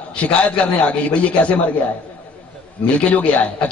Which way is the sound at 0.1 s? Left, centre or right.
Left.